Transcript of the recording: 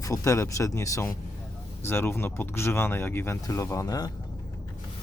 Fotele przednie są zarówno podgrzewane, jak i wentylowane.